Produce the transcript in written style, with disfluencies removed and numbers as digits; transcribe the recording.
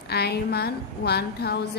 আইৰ মান 1000।